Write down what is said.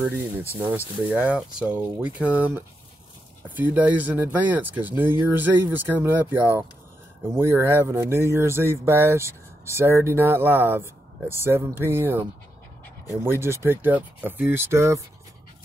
Pretty and it's nice to be out. So we come a few days in advance because New Year's Eve is coming up, y'all. And we are having a New Year's Eve bash Saturday Night Live at 7 p.m. And we just picked up a few stuff.